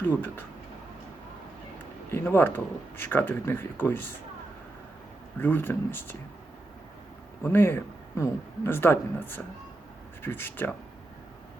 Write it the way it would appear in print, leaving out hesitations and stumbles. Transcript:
Люблять. І не варто чекати від них якоїсь людяності. Вони, ну, не здатні на це співчуття.